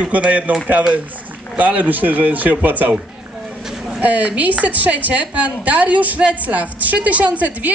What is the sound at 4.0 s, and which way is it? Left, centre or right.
A woman's voice, right.